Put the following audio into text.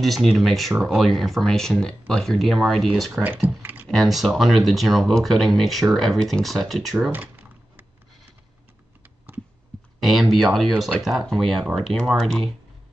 You just need to make sure all your information, like your DMR ID, is correct. And so under the general vocoding, make sure everything's set to true. AMB audio is like that, and we have our DMR ID.